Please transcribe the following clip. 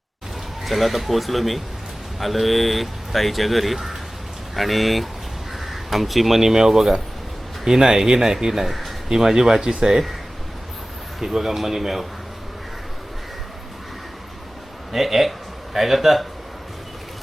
चला, आता पोचलो मी, आलोय ताईच्या घरी. आणि आमची मनीमेव बघा. ही नाही, ही नाही, ही नाही, ही माझी भाचीच आहे. ही बघा मनीमेव. ए ए, काय करता?